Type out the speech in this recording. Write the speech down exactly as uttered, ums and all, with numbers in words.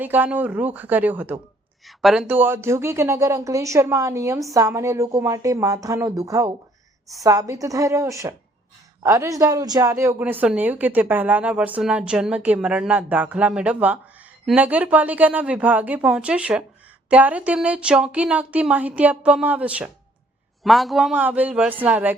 પાલિકાનો રૂખ કર્યો હતો, પરંતુ ઔદ્યોગિક નગર અંકલેશ્વરમાં આ નિયમ સામાન્ય લોકો માટે માથાનો દુખાવો સાબિત થઈ રહ્યો છે. અરજદારો જ્યારે ઓગણીસો નેવું કે તે પહેલાના વર્ષોના જન્મ કે મરણના દાખલા મેળવવા નગરપાલિકાના વિભાગે પહોંચે છે, ત્યારે તેમને ચોંકી નાખતી માહિતી આપવામાં આવે છે. માંગવામાં આવેલ વર્ષના.